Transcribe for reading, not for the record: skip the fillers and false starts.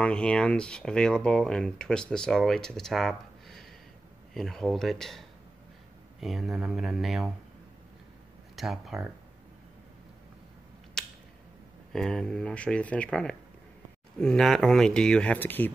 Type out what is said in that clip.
Hands available and twist this all the way to the top and hold it, and then I'm going to nail the top part, and I'll show you the finished product. Not only do you have to keep